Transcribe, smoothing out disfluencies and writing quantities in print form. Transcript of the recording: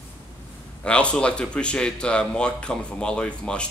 And I also like to appreciate Mark coming from all the way from Australia.